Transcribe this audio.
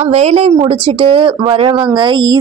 வேலை முடிச்சுட்டு வர்றவங்க.